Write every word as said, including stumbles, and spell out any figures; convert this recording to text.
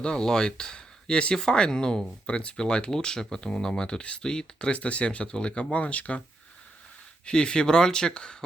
Да, Light. Є і Fine, ну, в принципі, Light лучше, потому на мене тут і стоїть. триста сімдесят велика баночка. Фі- Фібральчик.